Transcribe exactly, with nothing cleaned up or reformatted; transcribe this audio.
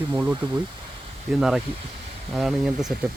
മുകളിലോട്ട് പോയി ഇത് നിറയ്ക്കും. അതാണ് ഇങ്ങനത്തെ സെറ്റപ്പ്.